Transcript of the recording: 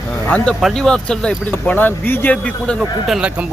அந்த பள்ளிவாசலில் எப்படி போனால் பிஜேபி கூட இங்கே கூட்டம் நடக்கும்.